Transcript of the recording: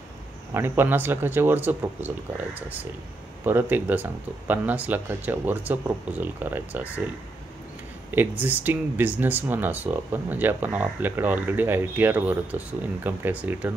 आणि 50 लाखाच्या वरचं प्रपोजल करायचं असेल, परत एकदा सांगतो, 50 लाखाच्या वरचं प्रपोजल करायचं असेल, एक्झिस्टिंग बिझनेसमन असू आपण, म्हणजे आपण आपल्याकडे ऑलरेडी ITR भरत असू, income tax return.